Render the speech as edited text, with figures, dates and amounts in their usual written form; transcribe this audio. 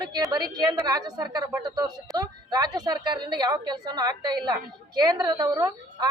ಬರೀ ಕೇಂದ್ರ ರಾಜ್ಯ ಸರ್ಕಾರ ಬಟ್ಟು ತೋರಿಸಿತ್ತು. ರಾಜ್ಯ ಸರ್ಕಾರದಿಂದ ಯಾವ ಕೆಲಸನೂ ಆಗ್ತಾ ಇಲ್ಲ. ಕೇಂದ್ರದವರು.